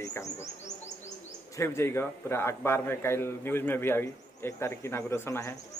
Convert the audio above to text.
काम को छप जाएगा पूरा अखबार में, कल न्यूज में भी आई 1 तारीख की इनाग्रेशन है।